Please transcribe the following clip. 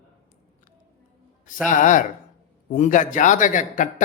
Sir, உங்க ஜாதக கட்ட.